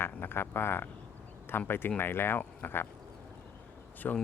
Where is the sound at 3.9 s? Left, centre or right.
Left.